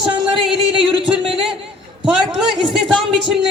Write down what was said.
Çalışanları eliyle yürütülmeli, farklı istihdam biçimleri.